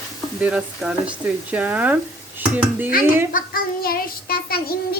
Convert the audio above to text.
Biraz karıştıracağım. Şimdi Anne, bakalım yarışta sen İngiliz.